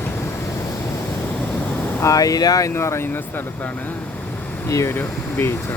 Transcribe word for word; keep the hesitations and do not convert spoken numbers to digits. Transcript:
ആയില എന്ന് പറയുന്ന സ്ഥലത്താണ് ഈ ഒരു ബീച്ച്.